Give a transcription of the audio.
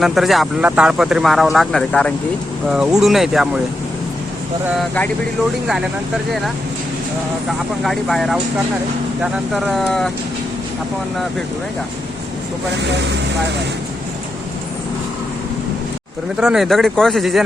नंतर जे आपल्याला ताडपत्री मारावं लागणार आहे, कारण की उडू नये त्यामुळे. तर गाडी बिडी लोडिंग झाल्यानंतर जे आहे ना आपण गाडी बाहेर आऊट करणार आहे. त्यानंतर आपण भेटू नाही का, तोपर्यंत बाय बाय. तर मित्रांनो, हे दगडी कोळशाची जे.